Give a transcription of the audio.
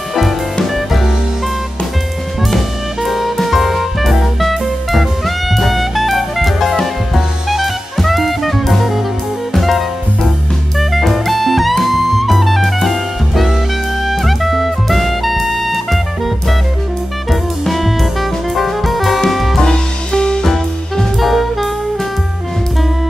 (no speech)